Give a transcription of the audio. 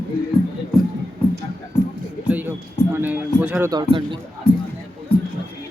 যাই হোক, মানে বোঝারও দরকার নেই।